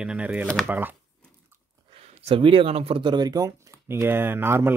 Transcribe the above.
என்னென்ன இருக்குது எல்லாமே பார்க்கலாம். ஸோ வீடியோகானை பொறுத்தவரை வரைக்கும் நீங்கள் நார்மல்.